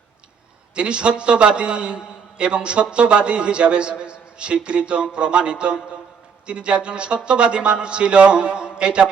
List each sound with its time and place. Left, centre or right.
0.8 s speech: right